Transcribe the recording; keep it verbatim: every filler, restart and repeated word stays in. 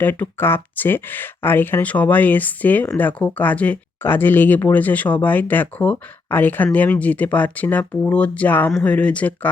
একটু কাঁপছে। আর এখানে সবাই এসছে, দেখো কাজে কাজে লেগে পড়েছে সবাই দেখো। আর এখান দিয়ে আমি যেতে পারছি না, পুরো জাম হয়ে রয়েছে।